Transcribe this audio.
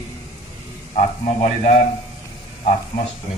ଆତ୍ମବଳିଦାନ, ଆତ୍ମ।